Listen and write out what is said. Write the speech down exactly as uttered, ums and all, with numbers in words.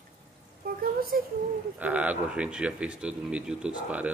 Por que você A água a gente já fez todo, mediu todos os parâmetros.